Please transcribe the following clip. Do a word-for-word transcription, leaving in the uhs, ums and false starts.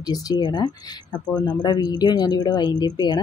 Adjust ചെയ്യണേ. അപ്പോൾ നമ്മുടെ വീഡിയോ ഞാനിവിടെ വൈൻഡപ്പ് ചെയ്യണം.